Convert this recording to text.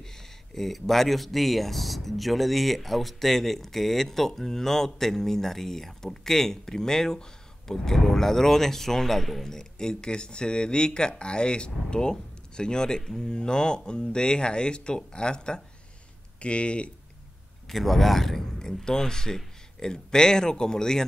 varios días, yo le dije a ustedes que esto no terminaría. ¿Por qué? Primero, porque los ladrones son ladrones. El que se dedica a esto, señores, no deja esto hasta que lo agarren. Entonces, el perro, como le dije